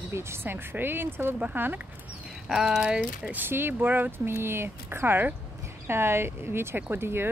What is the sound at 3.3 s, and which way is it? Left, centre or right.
Speech, right.